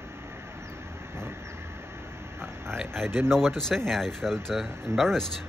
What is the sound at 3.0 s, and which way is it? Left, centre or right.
Speech, right.